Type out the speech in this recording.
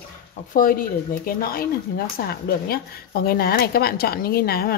Hoặc phơi đi để lấy cái nõi này thì ra xào cũng được nhé. Còn cái lá này các bạn chọn những cái lá mà.